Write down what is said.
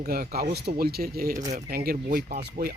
কাগজ তো বলছে যে ব্যাংকের বই, পাসবই।